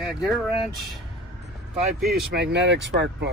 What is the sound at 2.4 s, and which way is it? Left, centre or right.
Speech, right.